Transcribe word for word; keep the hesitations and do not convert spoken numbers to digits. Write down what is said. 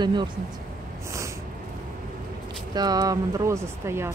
Замерзнуть. Там розы стоят.